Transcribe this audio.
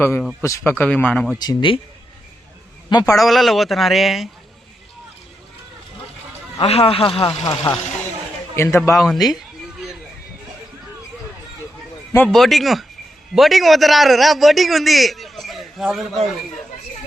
పుష్పక విమానం వచ్చింది. మా పడవలలో పోతున్నారే. ఆహాహాహాహా, ఎంత బాగుంది. మా బోటింగ్ పోతున్నారు రా, బోటింగ్ ఉంది.